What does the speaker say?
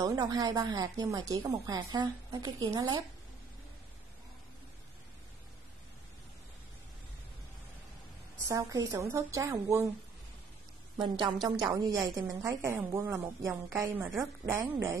Tưởng đâu 2-3 hạt nhưng mà chỉ có một hạt ha, mấy cái kia nó lép. Sau khi thưởng thức trái hồng quân, mình trồng trong chậu như vậy thì mình thấy cây hồng quân là một dòng cây mà rất đáng để.